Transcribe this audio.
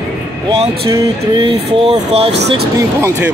1, 2, 3, 4, 5, 6 ping pong tables.